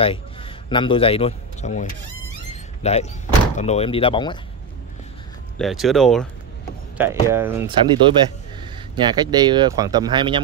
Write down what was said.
Giày, 5 đôi giày luôn. Xong rồi. Đấy, còn đồ em đi đá bóng ấy. Để chứa đồ chạy sáng đi tối về. Nhà cách đây khoảng tầm 25.